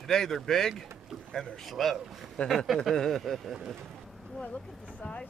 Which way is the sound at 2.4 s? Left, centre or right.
Left.